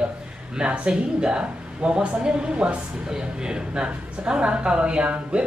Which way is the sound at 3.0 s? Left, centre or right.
Centre.